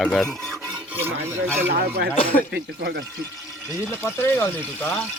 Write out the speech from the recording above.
लागत. त्याच्यातलं पत्रे गावले तुका.